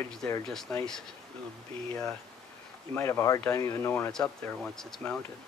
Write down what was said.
There just nice. It'll be you might have a hard time even knowing it's up there once it's mounted.